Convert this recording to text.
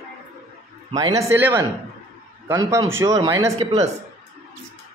-11, confirm, sure? Minus કે plus?